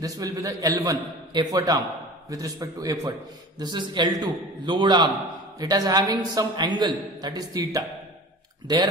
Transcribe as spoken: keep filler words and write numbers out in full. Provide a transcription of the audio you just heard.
This will be the L one effort arm with respect to effort. This is L two load arm. It is having some angle, that is theta. There.